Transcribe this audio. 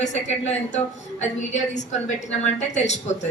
సెకండ్లో ఎంతో అది వీడియో తీసుకొని పెట్టినామంటే తెలిసిపోతుంది.